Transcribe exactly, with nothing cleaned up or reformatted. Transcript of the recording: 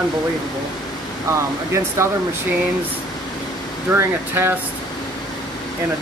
Unbelievable. Um, against other machines during a test in a